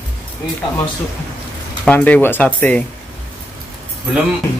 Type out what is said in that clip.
Ini tak masuk. Pandai buat sate. Belum.